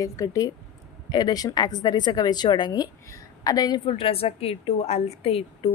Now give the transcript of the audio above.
കെട്ടി ഏകദേശം ആക്സസറീസൊക്കെ വെച്ച് തുടങ്ങി. അത് കഴിഞ്ഞ് ഫുൾ ഡ്രസ്സൊക്കെ ഇട്ടു, അൽത്ത ഇട്ടു.